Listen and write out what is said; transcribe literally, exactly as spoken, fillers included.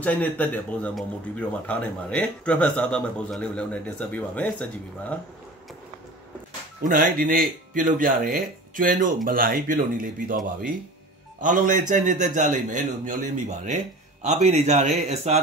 ကြိုက်နေတက်တဲ့ပုံစံပေါ်မူတည်ပြီးတော့မှထားနိုင်ပါတယ်။တွက်ဖက်စားသားမဲ့ပုံစံလေးကိုလည်းဦးနိုင်တင်ဆက်ပေးပါမယ်။ဆက်ကြည့်ပေးပါ။ဦးနိုင်ဒီနေ့ပြုလုပ်ပြတဲ့ကျွဲနို့မလိုင်ပြုလုပ်နည်းလေးပြီးသွားပါပြီ။အားလုံးလည်းကြိုက်နေသက်ကြလိမ့်မယ်လို့မျှော်လင့်မိပါတယ်။အားပေးနေကြတဲ့အစား